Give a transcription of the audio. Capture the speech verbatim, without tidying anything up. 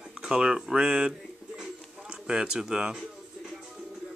Color red compared to the